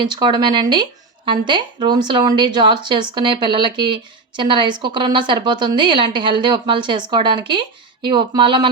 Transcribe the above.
ఉడికించుకోవడమేనండి, అంతే. రూమ్స్లో ఉండి జాబ్స్ చేసుకునే పిల్లలకి చిన్న రైస్ కుక్కర్ ఉన్నా సరిపోతుంది ఇలాంటి హెల్దీ ఉప్మాలు చేసుకోవడానికి. ఈ ఉప్మాలో మనం